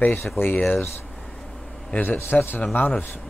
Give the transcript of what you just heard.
Basically is it sets an amount of